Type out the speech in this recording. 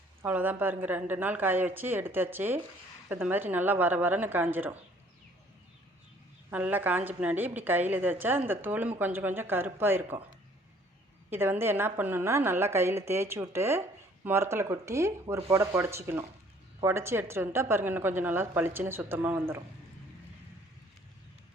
அவ்வளோதான் பாருங்கள், 2 நாள் காய வச்சு எடுத்தாச்சு. இப்போ இந்த மாதிரி நல்லா வர வரன்னு காஞ்சிரும். நல்லா காஞ்ச பின்னாடி இப்படி கையில் தேய்ச்சா இந்த தோலும் கொஞ்சம் கொஞ்சம் கருப்பாக இருக்கும். இதை வந்து என்ன பண்ணணுன்னா நல்லா கையில் தேய்ச்சி விட்டு முறத்தில் கொட்டி ஒரு புடச்சிக்கணும். புடச்சி எடுத்துகிட்டு வந்துட்டால் பாருங்கள், இன்னும் கொஞ்சம் நல்லா பளிச்சுன்னு சுத்தமாக வந்துடும்.